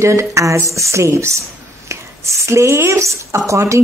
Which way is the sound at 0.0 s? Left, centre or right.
Right.